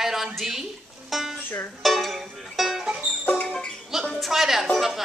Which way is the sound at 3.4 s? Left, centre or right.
Centre.